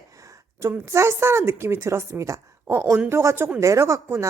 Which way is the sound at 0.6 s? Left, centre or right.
Right.